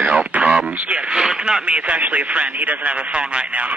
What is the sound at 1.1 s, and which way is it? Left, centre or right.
Speech, centre.